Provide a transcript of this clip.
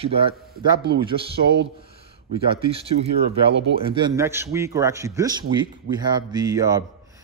That blue is just sold. We got these two here available. And then next week, or actually this week, we have the